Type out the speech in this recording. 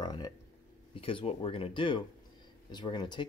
On it, because what we're going to do is we're going to take